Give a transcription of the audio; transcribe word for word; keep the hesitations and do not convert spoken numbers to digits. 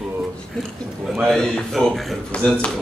For, for my four representative.